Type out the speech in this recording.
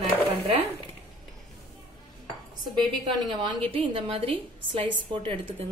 Add பண்ணுறேன். So baby corn நீங்கள் வாங்கிட்டு இந்த மாதிரி ஸ்லைஸ் போட்டு எடுத்துக்கோங்க.